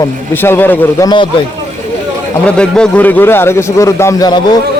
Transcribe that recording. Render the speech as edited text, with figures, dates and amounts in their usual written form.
বিশাল বড় গরু। ধন্যবাদ ভাই। আমরা দেখবো ঘুরে ঘুরে আরো কিছু গরুর দাম জানাবো।